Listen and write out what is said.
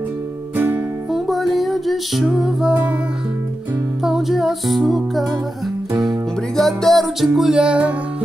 Um bolinho de chuva, pão de açúcar, um brigadeiro de colher.